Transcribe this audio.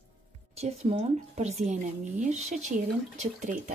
Gjithmonë përziejeni mirë sheqerin që të tretet.